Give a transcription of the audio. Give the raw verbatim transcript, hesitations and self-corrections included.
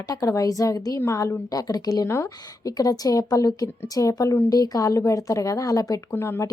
అక్కడ వైజాగ్ది మాల్ ఉంటే అక్కడికి వెళ్ళినాం. ఇక్కడ చేపలు చేపలు ఉండి కాళ్ళు పెడతారు కదా, అలా పెట్టుకున్నాం అనమాట.